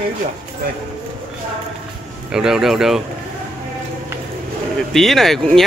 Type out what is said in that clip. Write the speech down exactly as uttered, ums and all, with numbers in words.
Đâu đâu đâu đâu. Tí này cũng nhét.